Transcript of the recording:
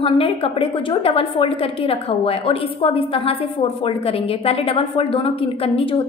हमने कपड़े को जो डबल फोल्ड करके रखा हुआ है और इसको अब इस तरह से फोर फोल्ड करेंगे। पहले डबल फोल्ड दोनों कन्नी जो होती